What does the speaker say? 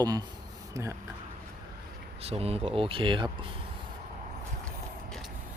ม นะฮะ ทรงก็โอเคครับ